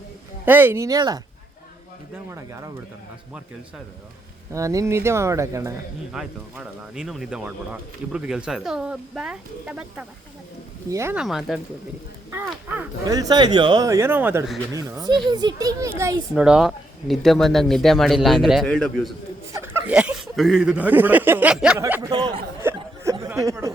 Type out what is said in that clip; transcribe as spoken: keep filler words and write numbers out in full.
ಏಯ್, ನೀನು ಹೇಳ. ನಿದ್ದೆ ಮಾಡಕ್ಕೆ ಯಾರೋ ಬಿಡ್ತಾರೆ, ನಾ ಸುಮಾರು ಕೆಲಸ ಇದೆ. ನಿನ್ನ ನಿದ್ದೆ ಮಾಡಬೇಡ ಕಣ. ಹ್ಞೂ, ಆಯ್ತು, ಮಾಡಲ್ಲ. ನೀನು ನಿದ್ದೆ ಮಾಡ್ಬೇಡ, ಇಬ್ರಿಗೂ ಕೆಲಸ ಇದೆ. ಏನ ಮಾತಾಡ್ತೀವಿ? ಕೆಲಸ ಇದೆಯೋ, ಏನೋ ಮಾತಾಡ್ತಿದ್ಯಾ ನೀನು? ನೋಡು, ನಿದ್ದೆ ಬಂದಾಗ ನಿದ್ದೆ ಮಾಡಿಲ್ಲ ಅಂದರೆ ಚೈಲ್ಡ್ ಅಬ್ಯೂಸ್. ಇದು ಹಾಕ್ಬಿಡು.